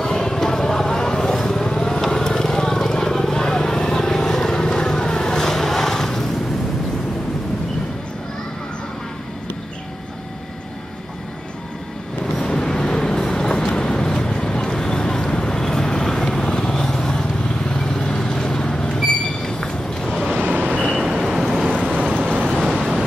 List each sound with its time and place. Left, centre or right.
0.0 s vehicle: centre
12.4 s vehicle: centre
20.3 s vehicle: right
21.1 s vehicle: centre
21.7 s vehicle: right
22.5 s vehicle: centre